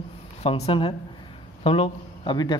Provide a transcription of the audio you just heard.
Function है। हम लोग अभी।